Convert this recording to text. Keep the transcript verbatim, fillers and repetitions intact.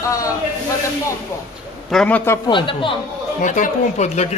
А, мотопомпу. Про мотопомпу. Мотопомпу. Мотопомпа для.